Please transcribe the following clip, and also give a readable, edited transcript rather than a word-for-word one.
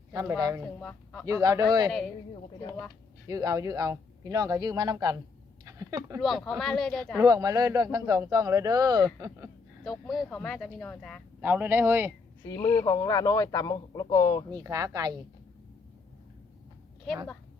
ทำไปได้ ถึงบ่ ยื้อเอาเด้อ ยื้อเอา ยื้อเอา พี่น้องก็ยื้อมานำกัน ล่วงเขามาเลยเด้อจ้ะ ล่วงมาเลยล่วงทั้งสองจ้องเลยเด้อ จกมือเขามาจ้ะพี่น้องจ้ะ เอาเลยได้เฮ้ย ฝีมือของล่าน้อยตำแล้วก็ นี่ขาไก่ เข้มปะ